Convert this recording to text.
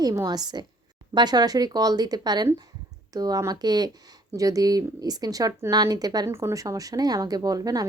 Imo আছে, বা সরাসরি কল দিতে পারেন। তো আমাকে যদি স্ক্রিনশট না নিতে পারেন কোনো সমস্যা নেই, আমাকে বলবেন, আমি।